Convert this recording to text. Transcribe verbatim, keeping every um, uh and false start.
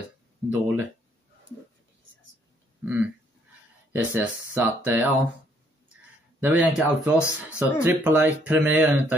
Dålig. Mm. Yes, yes. Så att, eh, ja. Det var egentligen allt för oss. Så tryck på like, prenumerera inte.